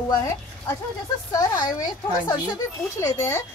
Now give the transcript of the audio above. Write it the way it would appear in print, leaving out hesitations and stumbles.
हुआ है। अच्छा, जैसा सर आए हुए हैं, थोड़ा सर से भी पूछ लेते हैं।